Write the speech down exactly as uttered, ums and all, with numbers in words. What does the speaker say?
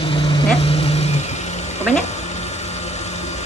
ね。ごめんね。